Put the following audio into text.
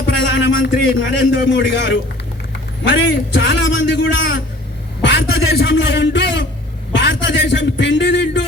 ప్రధానమంత్రి నరేంద్ర మోడీ గారు. మరి చాలా మంది కూడా భారతదేశంలో ఉంటూ భారతదేశం తిండి తింటూ.